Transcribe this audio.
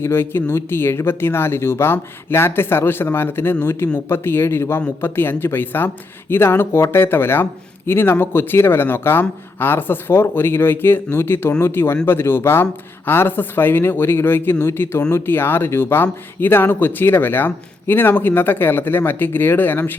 കിലോയ്ക്ക് 174 രൂപ. ലാറ്റക്സ് 60 ശതമാനത്തിന് 137 രൂപ 35 പൈസ. ഇതാണ് കോട്ടയത്തെ വില. ഇനി നമുക്ക് കൊച്ചിയിലെ വില നോക്കാം. RSS 4 ഒരു കിലോയ്ക്ക് 199 രൂപ. RSS 5-ന് ഒരു കിലോയ്ക്ക് 196 രൂപ. ഇതാണ് കൊച്ചിയിലെ വില. ഇനി നമുക്ക് ഇന്നത്തെ കേരളത്തിലെ മറ്റ് ഗ്രേഡ് ഇനം.